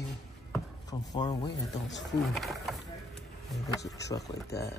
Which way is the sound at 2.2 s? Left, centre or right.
Centre.